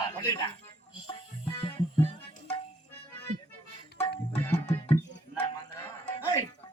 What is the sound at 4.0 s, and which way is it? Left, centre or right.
Music, centre.